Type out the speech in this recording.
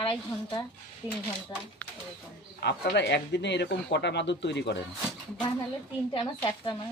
2.5 ঘন্টা, 3 ঘন্টা এরকম। আপনারা একদিনে এরকম কটা মাদুর তৈরি করেন? বানালে 3টা না 4টা না।